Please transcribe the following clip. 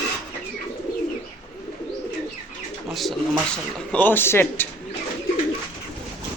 মাশাআল্লাহ মাশাআল্লাহ। ও শেট।